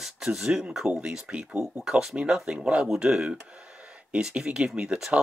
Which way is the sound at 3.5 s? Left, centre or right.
Right.